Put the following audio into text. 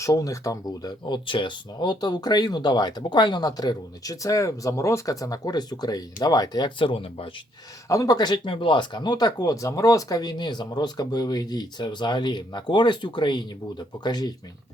Що в них там буде? От чесно. От Україну давайте, буквально на три руни. Чи це заморозка, це на користь Україні? Давайте, як це руни бачать. А ну покажіть мені, будь ласка. Ну так от, заморозка війни, заморозка бойових дій. Це взагалі на користь Україні буде? Покажіть мені.